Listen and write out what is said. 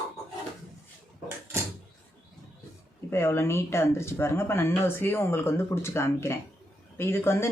இப்போ எவ்வளோ நீட்டாக வந்துருச்சு பாருங்கள். இப்போ நான் இன்னொரு ஸ்லீவ் உங்களுக்கு வந்து பிடிச்சி காமிக்கிறேன். இப்போ இதுக்கு வந்து